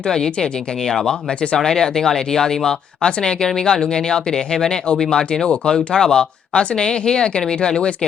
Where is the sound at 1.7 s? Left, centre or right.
Centre.